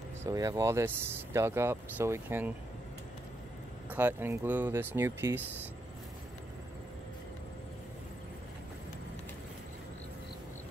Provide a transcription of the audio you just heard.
So we have all this dug up so we can cut and glue this new piece.